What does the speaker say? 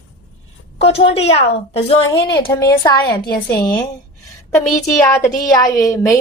ကိုထွန်းတယောက်ပုစွန်ဟင်းနှင့်ထမင်းစားရန်ပြင်ဆင်ရင်သမီးကြီးအားသတိရ၍မိ